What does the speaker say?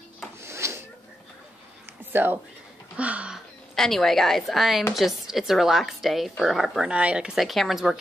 So, anyway, guys, it's a relaxed day for Harper and I. Like I said, Cameron's working.